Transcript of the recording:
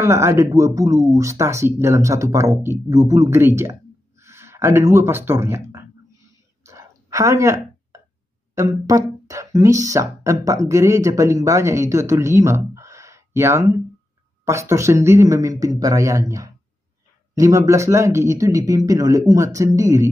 Ada 20 stasi dalam satu paroki, 20 gereja. Ada 2 pastornya. Hanya 4 misa, 4 gereja paling banyak itu atau 5 yang pastor sendiri memimpin perayaannya. 15 lagi itu dipimpin oleh umat sendiri.